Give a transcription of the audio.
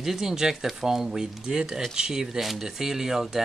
We did inject the foam. We did achieve the endothelial